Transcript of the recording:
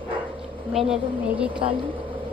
मैंने तो मैगी खा ली।